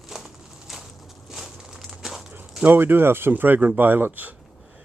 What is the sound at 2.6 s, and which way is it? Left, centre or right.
Speech, right.